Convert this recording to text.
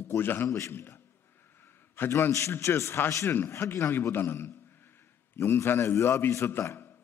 묻고자 하는 것입니다. 하지만 실제 사실은 확인하기보다는 용산에 외압이 있었다.